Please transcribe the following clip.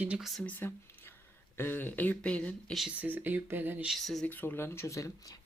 İkinci kısım ise Eyüp Bey'den eşitsizlik sorularını çözelim.